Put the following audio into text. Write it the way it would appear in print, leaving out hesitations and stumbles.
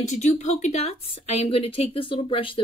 And to do polka dots, I am going to take this little brush that